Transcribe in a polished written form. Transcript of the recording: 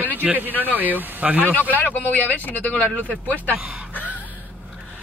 Luchi, que si no, no veo. Adiós. Ay, no, claro, ¿cómo voy a ver si no tengo las luces puestas?